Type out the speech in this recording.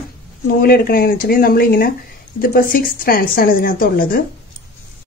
നൂലെടുക്കണമെന്ന് വെച്ചിട്ടുണ്ടെങ്കിൽ നമ്മളിങ്ങനെ ഇതിപ്പോൾ 6 സ്ട്രാൻഡ്സാണ് ഇതിനകത്തുള്ളത്.